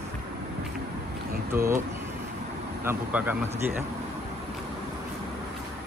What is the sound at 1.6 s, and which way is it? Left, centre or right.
Speech, right.